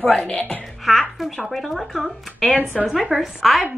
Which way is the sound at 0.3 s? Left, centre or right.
Left.